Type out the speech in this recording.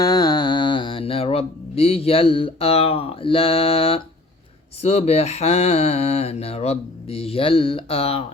রাব্বিয়াল আ'লা, সুবহান রাব্বিয়াল।